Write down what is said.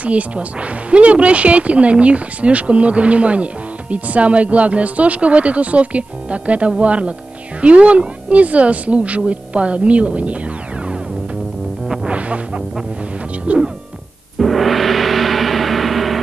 Съесть вас. Но не обращайте на них слишком много внимания, ведь самая главная сошка в этой тусовке так это Варлок. И он не заслуживает помилования.